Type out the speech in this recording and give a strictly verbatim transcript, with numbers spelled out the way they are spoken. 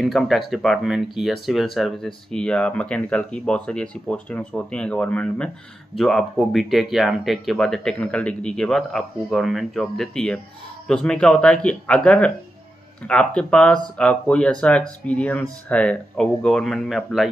Income tax department की या civil services की या मैकेनिकल की, बहुत सारी ऐसी पोस्टिंग्स होती हैं गवर्नमेंट में जो आपको बीटेक या एमटेक के बाद या टेक्निकल डिग्री के बाद आपको गवर्नमेंट जॉब देती है। तो उसमें क्या होता है कि अगर आपके पास आ, कोई ऐसा एक्सपीरियंस है और वो गवर्नमेंट में अप्लाई।